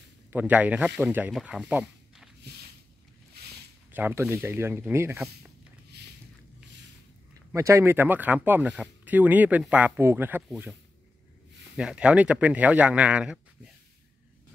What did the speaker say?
ต้นใหญ่นะครับต้นใหญ่มะขามป้อม สามต้นใหญ่ๆเรียงอยู่ตรงนี้นะครับ ไม่ใช่มีแต่มะขามป้อมนะครับที่นี้เป็นป่าปลูกนะครับคุณผู้ชม เนี่ยแถวนี้จะเป็นแถวยางนานะครับ